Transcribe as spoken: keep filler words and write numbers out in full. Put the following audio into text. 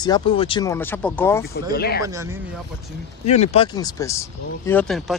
Hapo hivyo chini wanachapa golf. Na hii nyumba ni ya nini hapa chini? Hiyo ni parking space. Hiyo yote ni parking.